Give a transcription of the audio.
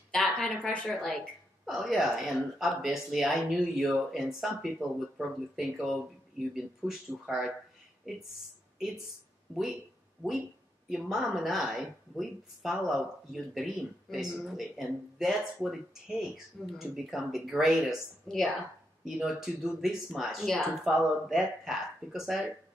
That kind of pressure, like. Well, yeah, and obviously I knew you, and some people would probably think, oh, you've been pushed too hard. Your mom and I, we follow your dream, basically, and that's what it takes to become the greatest. You know, to do this much, to follow that path, because I